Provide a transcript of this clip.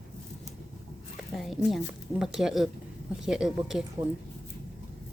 ใส่อิหยัง มะเขือเอิก มะเขือเอิก มะเขือขน